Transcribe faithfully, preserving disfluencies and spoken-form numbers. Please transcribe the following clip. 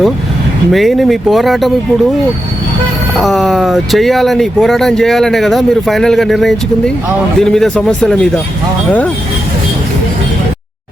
Main మీ పోరాటం ఇప్పుడు ఆ, చేయాలని, పోరాటం చేయాలనే కదా మీరు ఫైనల్గా నిర్ణయించుకుంది దీని మీద, సమస్యల మీద, ఆ?